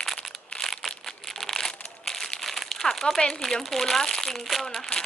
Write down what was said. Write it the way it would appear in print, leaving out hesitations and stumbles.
ค่ะก็เป็นสีชมพูและ sprinkle นะคะ